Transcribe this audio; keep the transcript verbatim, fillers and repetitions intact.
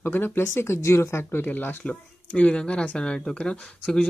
ఓకేనా? ప్లస్ ఇక zero factorial లాస్ట్లో ఈ విధంగా రాశాను అన్నట్టు, ఓకేనా? సో.